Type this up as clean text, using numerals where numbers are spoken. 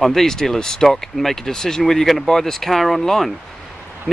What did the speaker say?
On these dealers' stock and make a decision whether you're going to buy this car online.